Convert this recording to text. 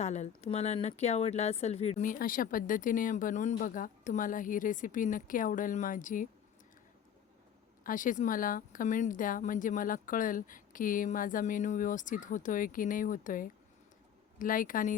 चालेल. तुम्हाला नक्की आवडला असेल व्हिडिओ. मी अशा पद्धतीने बनवून बघा, तुम्हाला ही रेसिपी नक्की आवडेल माझी. असेच मला कमेंट द्या, म्हणजे मला कळेल की माझा मेनू व्यवस्थित होतो आहे की नाही होतो आहे. लाईक आणि.